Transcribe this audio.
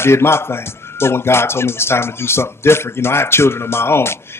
Did my thing. But when God told me it was time to do something different, you know, I have children of my own.